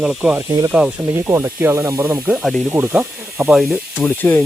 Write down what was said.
നിങ്ങൾക്കോ ആർക്കെങ്കിലുമൊക്കെ ആവശ്യമുണ്ടെങ്കിൽ കോൺടാക്ട് ചെയ്യാനുള്ള നമ്പർ നമുക്ക് അടിയിൽ കൊടുക്കാം. അപ്പോൾ അതിൽ വിളിച്ചു കഴിഞ്ഞാൽ.